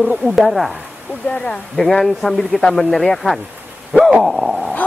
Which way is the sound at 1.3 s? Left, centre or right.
Left.